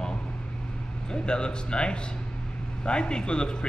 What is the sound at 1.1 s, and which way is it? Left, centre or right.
A man's voice, left.